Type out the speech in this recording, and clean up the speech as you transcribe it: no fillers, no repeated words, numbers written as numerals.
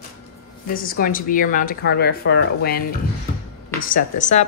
This is going to be your mounting hardware for when you set this up.